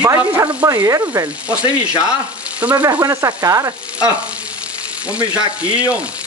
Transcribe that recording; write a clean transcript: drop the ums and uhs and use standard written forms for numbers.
Vai mijar no banheiro, velho. Posso nem mijar? Toma vergonha nessa cara. Ah, vou mijar aqui, homem.